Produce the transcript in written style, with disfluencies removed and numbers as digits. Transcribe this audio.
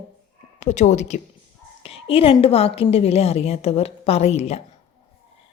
ചോദിക്കും. ഈ രണ്ട് വാക്കിന്റെ വില അറിയാത്തവർ പറയില്ല.